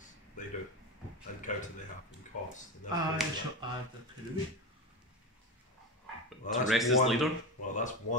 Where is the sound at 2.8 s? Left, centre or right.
Left.